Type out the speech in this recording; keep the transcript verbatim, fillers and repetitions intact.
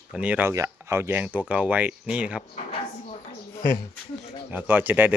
ตอนนี้เราจะเอาแยงตัวเก่าไว้นี่ครับ แล้วก็จะได้เดิน